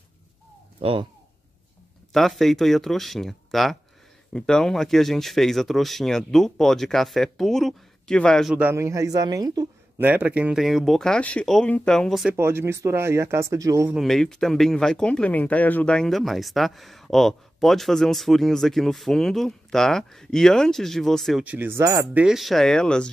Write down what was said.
Ó, tá feito aí a trouxinha, tá? Então, aqui a gente fez a trouxinha do pó de café puro, que vai ajudar no enraizamento, né? Para quem não tem o bokashi, ou então você pode misturar aí a casca de ovo no meio, que também vai complementar e ajudar ainda mais, tá? Ó, pode fazer uns furinhos aqui no fundo, tá? E antes de você utilizar, deixa elas